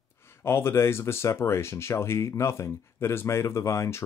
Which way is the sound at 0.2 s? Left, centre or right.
Left.